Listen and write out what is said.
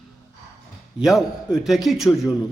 Ya öteki çocuğunun.